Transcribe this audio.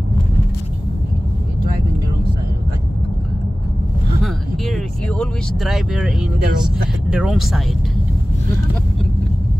You're driving the wrong side. Here, you always drive here in the wrong side.